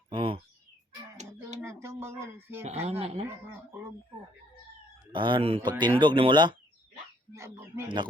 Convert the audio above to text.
Oh. Ito na ito bago siya. Naana, no? Kulob ko. An pagtindog nimo la. Nabot mi.